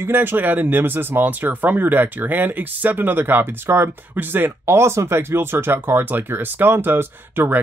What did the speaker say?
You can actually add a Nemesis monster from your deck to your hand, except another copy of this card, which is an awesome effect to be able to search out cards like your Azcanta directly.